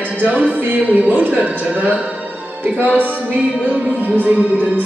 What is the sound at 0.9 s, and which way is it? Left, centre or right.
Music, right.